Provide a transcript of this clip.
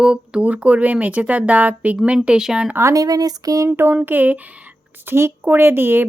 দূর করবে, মেচেতার দাগ, pigmentation, uneven skin টোনকে ঠিক করে দিয়ে।